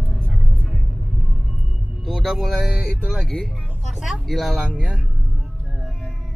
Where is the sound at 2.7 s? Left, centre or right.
Centre.